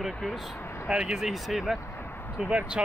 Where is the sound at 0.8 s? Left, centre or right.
Centre.